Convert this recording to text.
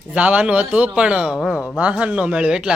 જવાનું હતું પણ વાહન નો મળ્યું એટલા.